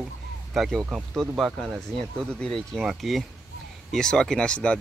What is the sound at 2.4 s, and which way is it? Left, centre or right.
Speech, centre.